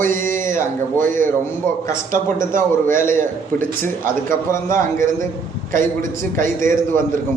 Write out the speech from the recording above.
அங்கே போய் ரொம்ப கஷ்டப்பட்டு தான் ஒரு வேலையை பிடிச்சி அதுக்கப்புறம் தான் அங்கேருந்து கைப்பிடிச்சி கை தேர்ந்து வந்திருக்க.